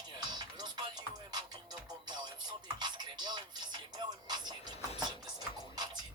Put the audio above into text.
Nie, rozpaliłem ogień, no bo miałem w sobie iskrę, miałem wizję, miałem misję, niepotrzebne spekulacje.